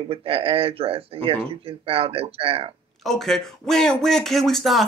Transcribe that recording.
With that address, and yes, you can file that child. Okay, when can we start